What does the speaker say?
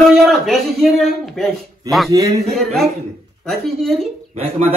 યાર ભેંસ હિયરી, ભેંસ. ભેંસ હિયરી છે? રાખી હિયરી. ભેંસમાં.